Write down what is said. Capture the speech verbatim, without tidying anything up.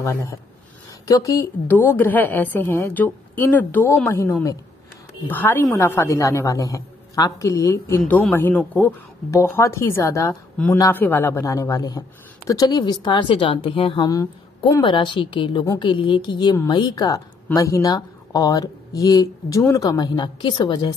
वाला है, क्योंकि दो ग्रह ऐसे हैं जो इन दो महीनों में भारी मुनाफा दिलाने वाले हैं। आपके लिए इन दो महीनों को बहुत ही ज्यादा मुनाफे वाला बनाने वाले हैं। तो चलिए विस्तार से जानते हैं हम कुंभ राशि के लोगों के लिए कि ये मई का महीना और ये जून का महीना किस वजह।